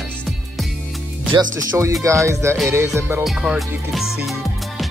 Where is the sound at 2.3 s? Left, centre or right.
Right.